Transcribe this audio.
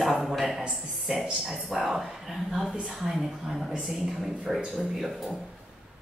I've worn it as the set as well. And I love this high neckline that we're seeing coming through. It's really beautiful.